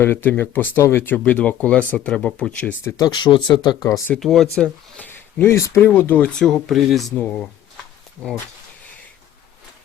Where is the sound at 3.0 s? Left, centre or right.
Left.